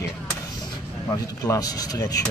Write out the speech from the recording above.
Maar we zitten op de laatste stretch.